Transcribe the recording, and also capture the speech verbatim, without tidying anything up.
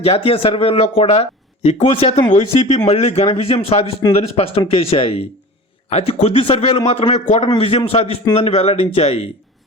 జాతీయ సర్వేల్లో కూడా ఎక్కువ శాతం వైసీపీ మళ్లీ ఘన విజయం సాధిస్తుందని స్పష్టం చేశాయి. అతి కొద్ది సర్వేలు మాత్రమే కూటమి విజయం సాధిస్తుందని వెల్లడించాయి.